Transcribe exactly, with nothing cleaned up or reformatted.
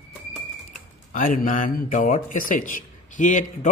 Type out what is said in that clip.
ironman dot S H. Here.